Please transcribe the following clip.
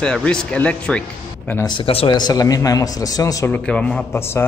Risk Electric. Bueno, en este caso voy a hacer la misma demostración, solo que vamos a pasar.